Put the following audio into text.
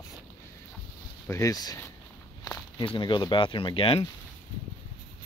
But he's gonna go to the bathroom again.